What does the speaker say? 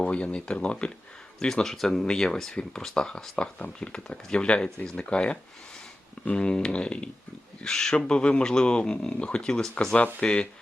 Воєнний Тернопіль. Звісно, що це не є весь фільм про Стаха. Стах там тільки так з'являється і зникає. Що би ви, можливо, хотіли сказати?